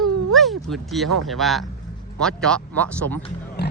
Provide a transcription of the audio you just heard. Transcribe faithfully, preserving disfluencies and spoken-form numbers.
พื้นที่เฮาเห็นว่าเหมาะเจาะเหมาะสม